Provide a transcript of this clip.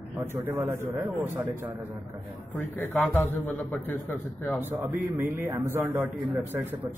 और छोटे वाला जो है वो 4,500 का है। तो ये कहाँ कहाँ से मतलब परचेज कर सकते हैं हम? सो अभी mainly Amazon.in website से।